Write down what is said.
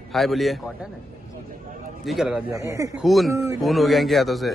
हाय बोलिए। ये क्या लगा दिया आपने? खून खून हो गया इनके हाथों से।